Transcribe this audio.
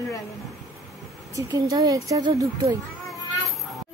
লাগে না। চিকেন চাপ, এগ চাপ তো দুটোই।